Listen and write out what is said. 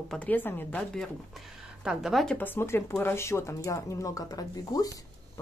Подрезами доберу. Так, давайте посмотрим по расчетам. Я немного пробегусь.